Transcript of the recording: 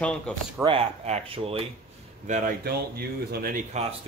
Chunk of scrap, actually, that I don't use on any costume.